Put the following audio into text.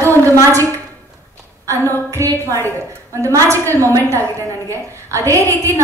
ಒಂದು ಮ್ಯಾಜಿಕ್ ಅನ್ನೋ ಕ್ರಿಯೇಟ್ ಮಾಡಿದೆ, ಒಂದು ಮ್ಯಾಜಿಕಲ್ ಮೊಮೆಂಟ್ ಆಗಿದೆ ನನಗೆ. ಅದೇ ರೀತಿ.